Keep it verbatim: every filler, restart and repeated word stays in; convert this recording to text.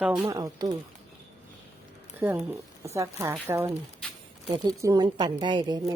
ก่ามาเอาตู้ เครื่องซักผ้าเก่านี่ แต่ที่จริงมันปั่นได้เด้แม่